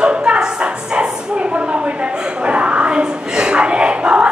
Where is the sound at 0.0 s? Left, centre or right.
Right.